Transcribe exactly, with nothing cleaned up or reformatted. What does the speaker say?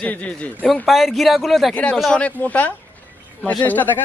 জি জি জি। এবং পায়ের গিরাগুলো দেখেন দর্শক, অনেক মোটা। এই জিনিসটা দেখেন।